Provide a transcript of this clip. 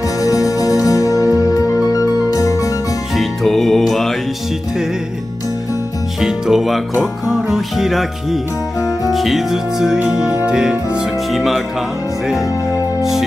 人を愛して人は心開き、傷ついて隙間風。